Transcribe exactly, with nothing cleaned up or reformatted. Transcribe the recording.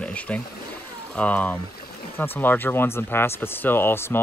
Interesting. Um, found some larger ones in the past, but still all small.